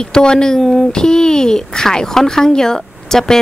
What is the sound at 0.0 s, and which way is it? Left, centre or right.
Speech, left.